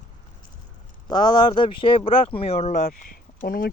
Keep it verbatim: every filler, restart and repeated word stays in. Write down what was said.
Dağlarda bir şey bırakmıyorlar. Onun.